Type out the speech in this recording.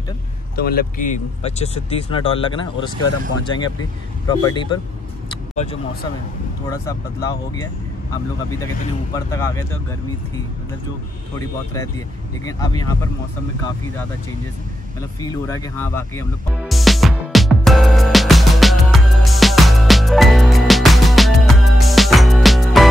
तो मतलब कि 25 से 30 मिनट और लगना है और उसके बाद हम पहुंच जाएंगे अपनी प्रॉपर्टी पर। और जो मौसम है थोड़ा सा बदलाव हो गया है। हम लोग अभी तक इतने ऊपर तक आ गए थे और गर्मी थी, मतलब जो थोड़ी बहुत रहती है, लेकिन अब यहाँ पर मौसम में काफ़ी ज़्यादा चेंजेस है। मतलब फील हो रहा है कि हाँ वाकई हम लोग।